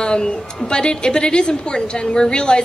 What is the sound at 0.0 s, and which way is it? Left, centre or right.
A woman's voice, left.